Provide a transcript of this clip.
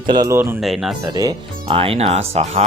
లలో నుండి అయినా సరే ఆయన సహాయం.